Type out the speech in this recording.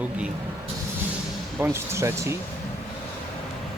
Drugi bądź trzeci.